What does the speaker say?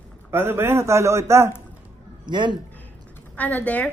Paano ba yan? Natalo kita. Jel. Ano there?